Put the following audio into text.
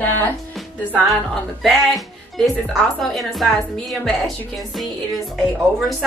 Design on the back. This is also in a size medium, but as you can see, it is a oversized.